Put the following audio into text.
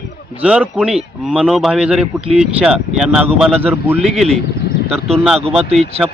जर कुणी मनोभावे जर कुठली इच्छा या नागोबाला जर बोलली गेली तर तो नागोबा तो इच्छा.